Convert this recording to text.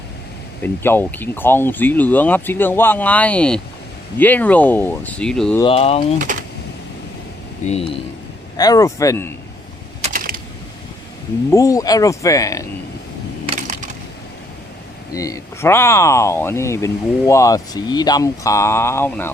เป็นเจ้าคิงคองสีเหลืองครับ สีเหลืองว่าไง Yellow สีเหลือง นี่ elephant blue elephant นี่ cow นี่เป็นวัวสีดำขาวนะ